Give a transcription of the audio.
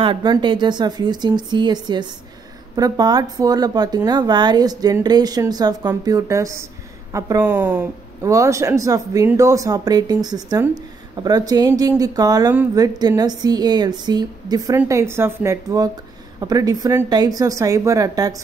Advantages of using CSS. அப்புறம் part 4ல் பார்த்தீங்கன்னா various generations of computers, அப்புறம் versions of Windows operating system, அப்புறம் changing the column width in a CALC, different types of network, அப்புறம் different types of cyber attacks.